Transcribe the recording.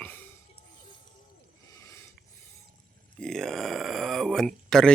Ya, 1-3.